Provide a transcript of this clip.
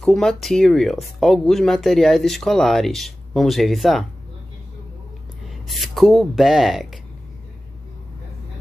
School materials, alguns materiais escolares. Vamos revisar? School bag.